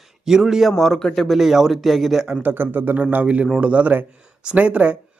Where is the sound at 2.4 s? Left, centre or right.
Right.